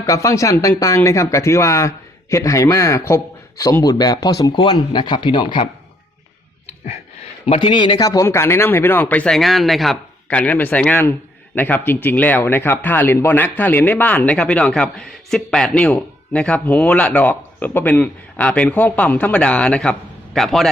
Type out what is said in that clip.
กับฟังก์ชันต่างๆนะครับก็ถือว่าเฮ็ดให้มาครบสมบูรณ์แบบพอสมควรนะครับพี่น้องครับ บัดที่นี่นะครับผมการแนะนำให้พี่น้องไปใส่งานนะครับ การแนะนำไปใส่งานนะครับ จริง ๆ แล้วนะครับ ถ้าเล่นบ่หนักถ้าเล่นในบ้านนะครับ พี่น้องครับ 18 นิ้วนะครับหูละดอกก็เป็นโค้งปั๊มธรรมดานะครับกะพอได้